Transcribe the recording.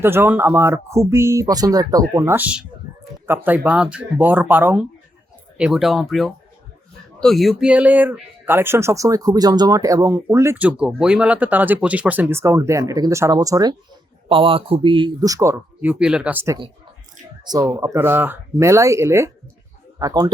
জন আমার খুবই পছন্দের একটা উপন্যাস, কাপ্তাই বাঁধ বর পারং, এই বইটাও আমার প্রিয়। তো ইউপিএল এর কালেকশন সবসময় খুবই জমজমাট এবং উল্লেখযোগ্য। বইমেলাতে তারা যে 25% ডিসকাউন্ট দেন, এটা কিন্তু সারা বছরে পাওয়া খুবই দুষ্কর ইউপিএল এর কাছ থেকে। সো আপনারা মেলায় এলে।